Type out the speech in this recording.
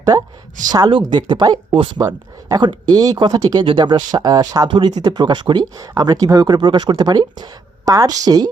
একটা শালুক দেখতে পায় ওসমান। এখন এই কথাটিকে যদি আমরা সাধু রীতিতে প্রকাশ করি, আমরা কিভাবে করে প্রকাশ করতে পারি? পার্শ্বেই।